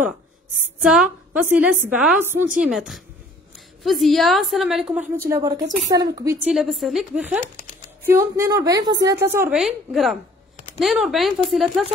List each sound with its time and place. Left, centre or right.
0.8 s a woman's voice: centre
5.3 s a woman's voice: centre
6.4 s a woman's voice: centre